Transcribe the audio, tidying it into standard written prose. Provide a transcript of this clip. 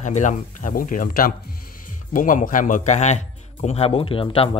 25, 24 triệu 500. 4312 MK2 cũng 24 triệu 500. Và.